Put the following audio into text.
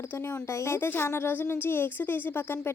పడుతూనే ఉంటాయి. అయితే చాలా రోజుల నుంచి ఎగ్స్ తీసి పక్కన.